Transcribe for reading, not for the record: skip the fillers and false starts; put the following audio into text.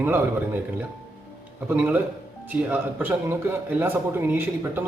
നിങ്ങൾ അവർ പറയുന്നത് കേൾക്കുന്നില്ല. അപ്പോൾ നിങ്ങൾ പക്ഷേ നിങ്ങൾക്ക് എല്ലാ സപ്പോർട്ടും ഇനീഷ്യലി പെട്ടെന്ന്.